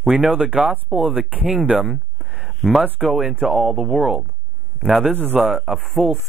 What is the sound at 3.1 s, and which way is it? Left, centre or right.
Speech, centre.